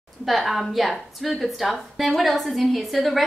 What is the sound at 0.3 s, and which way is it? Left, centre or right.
A woman's voice, centre.